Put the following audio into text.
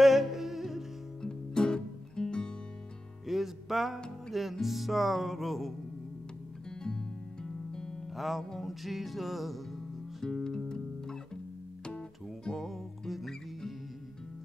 Is bowed in sorrow. I want Jesus to walk with me.